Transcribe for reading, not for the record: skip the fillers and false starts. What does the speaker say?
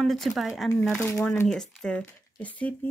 Wanted to buy another one, and here's the recipe.